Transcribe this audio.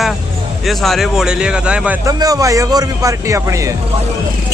ये सारे बोले लिए जाए भाई। तुम हो भाई, एक और भी पार्टी अपनी है।